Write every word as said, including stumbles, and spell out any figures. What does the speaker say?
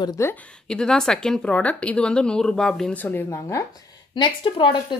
வருது. இதுதான் second product. இது வந்து நூறுரூபா அப்படின்னு சொல்லியிருந்தாங்க. Next product.